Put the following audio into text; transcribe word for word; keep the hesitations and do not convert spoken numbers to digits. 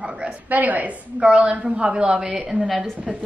Progress. But anyways, garland from Hobby Lobby, and then I just put